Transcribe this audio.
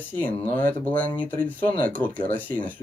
Рассеян, но это была не традиционная кроткая рассеянность.